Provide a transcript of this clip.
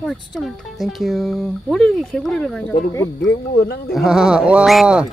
와, 진짜 많다. Thank you. 머리 이렇게 개구리를 많이 잡았대? Gede beunang. 와.